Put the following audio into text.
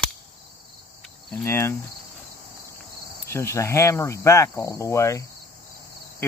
And then, since the hammer's back all the way,